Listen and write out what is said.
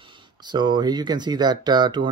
So here you can see that